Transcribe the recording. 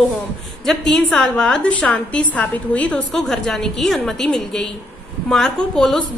Home. जब 3 साल बाद शांति स्थापित हुई तो उसको घर जाने की अनुमति मिल गई। Marco Polo's